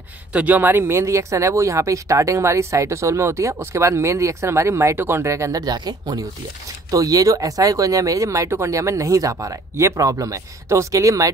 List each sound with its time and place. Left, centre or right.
0.3 s speech: right
0.6 s speech: right
10.7 s speech: right